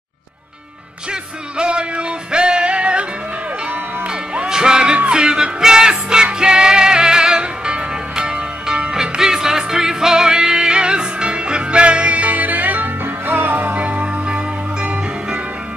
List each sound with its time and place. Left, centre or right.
1.6 s music: right
4.1 s music: centre; by 12.9 s right
13.0 s music: right